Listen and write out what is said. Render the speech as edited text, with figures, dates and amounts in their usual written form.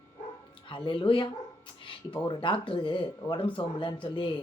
ஹல்லேலூயா. இப்போ ஒரு டாக்டரு உடம்பு சோம்பலன்னு சொல்லி.